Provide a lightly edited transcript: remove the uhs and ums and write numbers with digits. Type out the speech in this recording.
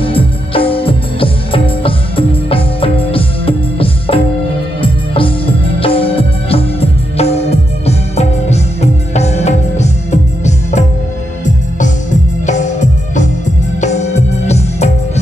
(no speech)